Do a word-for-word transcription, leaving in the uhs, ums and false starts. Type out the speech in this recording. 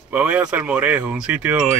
Vamos a ir a Salmorejo, un sitio.